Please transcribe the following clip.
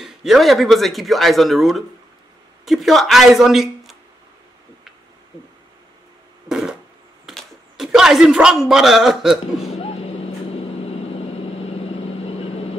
Yeah, people say keep your eyes on the road. Keep your eyes on the... Keep your eyes in front, brother.